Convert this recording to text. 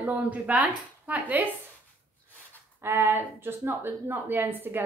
Laundry bag like this. Just not the ends together.